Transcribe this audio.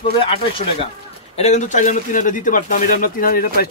পড়বে 2800 টাকা। এটা কিন্তু চাইলে আমরা 3000 দিতে পারতাম, এটা আমরা 3000, এটা প্রাইস।